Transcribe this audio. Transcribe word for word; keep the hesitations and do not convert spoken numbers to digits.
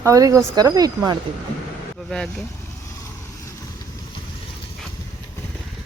ಅವರಿಗೋಸ್ಕರ ವೆಯ್ಟ್ ಮಾಡ್ತಿದ್ದೆ. ಬ್ಯಾಗ್.